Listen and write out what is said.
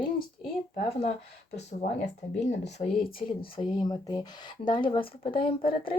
І певне просування стабільне до своєї цілі, до своєї мети. Далі у вас випадає імператриця.